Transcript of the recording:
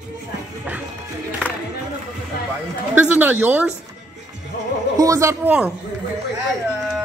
This is not yours. Who is that for?